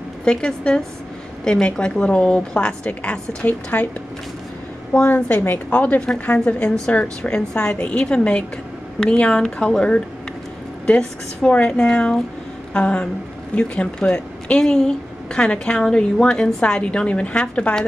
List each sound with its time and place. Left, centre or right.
0.2 s a woman's voice: centre; by 3.9 s left
5.0 s a woman's voice: left